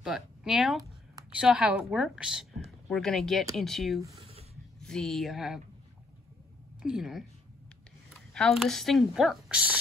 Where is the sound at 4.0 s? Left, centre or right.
Right.